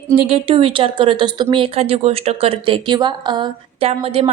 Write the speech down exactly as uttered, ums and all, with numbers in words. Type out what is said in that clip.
Negative विचार करत असतो. मी एखादी गोष्ट करते किंवा त्यामध्ये.